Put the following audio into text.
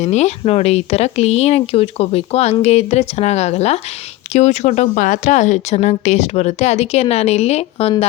ನೋಡಿ, ಈ ಥರ ಕ್ಲೀನಾಗಿ ಕಿವುಚ್ಕೋಬೇಕು. ಹಂಗೆ ಇದ್ದರೆ ಚೆನ್ನಾಗಾಗಲ್ಲ, ಕಿವುಚ್ಕೊಂಡಾಗ ಮಾತ್ರ ಚೆನ್ನಾಗಿ ಟೇಸ್ಟ್ ಬರುತ್ತೆ. ಅದಕ್ಕೆ ನಾನಿಲ್ಲಿ ಒಂದು.